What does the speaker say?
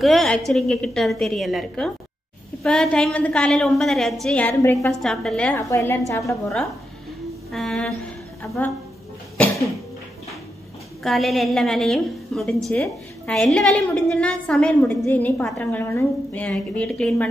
Actually இங்கே கிட்ட அது தெரியும் எல்லாருக்கும். இப்போ டைம் வந்து காலையில் 9:30 ஆச்சு. யாரும் பிரேக்ஃபாஸ்ட் சாப்பிடல. அப்போ எல்லோரும் சாப்பிட போகிறோம். அப்போ காலையில் எல்லா வேலையும் முடிஞ்சு, எல்லா வேலையும் முடிஞ்சுன்னா சமையல் முடிஞ்சு, இனி பாத்திரம் கழுவணும், வீடு க்ளீன் பண்ண.